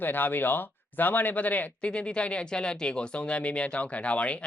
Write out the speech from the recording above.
သွယ်ထားပြီးတော့ကစားသမားနဲ့ပတ်သက်တဲ့တည်တင်တိထိုက်တဲ့အချက်လက်တွေကိုစုံစမ်းမေးမြန်းတောင်းခံထားပါတယ်။